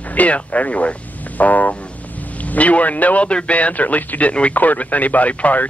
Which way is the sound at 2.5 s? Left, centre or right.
Left.